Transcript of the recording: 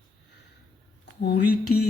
20টি।